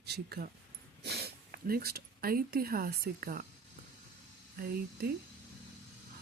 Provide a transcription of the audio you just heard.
ಐಚ್ಛಿಕ. ನೆಕ್ಸ್ಟ್ ಐತಿಹಾಸಿಕ.